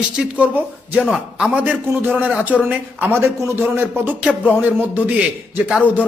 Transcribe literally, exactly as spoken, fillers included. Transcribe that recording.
নিশ্চিত করব যেন আমাদের কোনো ধরনের আচরণে, আমাদের কোনো ধরনের পদক্ষেপ গ্রহণের মধ্য দিয়ে যে কারো।